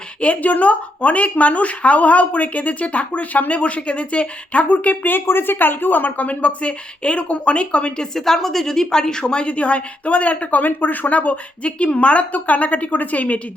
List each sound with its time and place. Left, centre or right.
0.2 s speech: left
5.2 s speech: left
8.1 s a woman's voice: centre; by 10.6 s left
10.6 s speech: left